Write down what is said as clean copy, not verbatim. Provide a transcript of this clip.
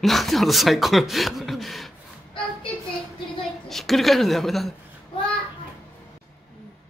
なんであんた最高。ひっくり返るのやめな。わ。